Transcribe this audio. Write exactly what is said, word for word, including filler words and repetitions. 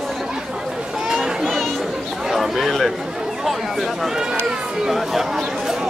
Mele.